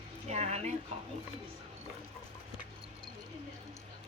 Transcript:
ยาแม่ของ